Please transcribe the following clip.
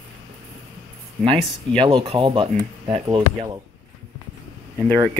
Nice yellow call button that glows yellow. And there it